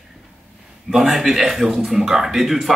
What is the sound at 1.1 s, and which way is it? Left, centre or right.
A man's voice, centre.